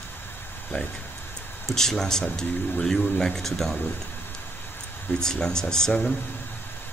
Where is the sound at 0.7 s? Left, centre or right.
Left.